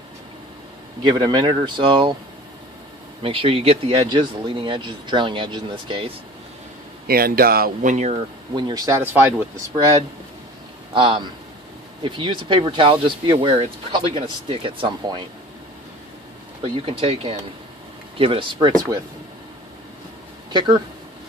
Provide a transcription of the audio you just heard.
Give it a minute or so. Make sure you get the edges, the leading edges, the trailing edges in this case. And when you're satisfied with the spread, if you use a paper towel, just be aware it's probably going to stick at some point. But you can take and give it a spritz with Kicker.